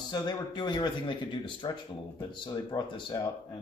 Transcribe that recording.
So they were doing everything they could do to stretch it a little bit. So they brought this out.